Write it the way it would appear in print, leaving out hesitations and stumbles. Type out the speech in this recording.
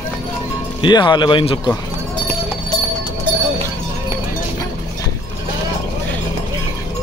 ये हाल है भाई इन सबका।